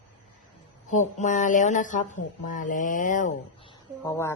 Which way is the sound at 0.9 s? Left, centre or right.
Left.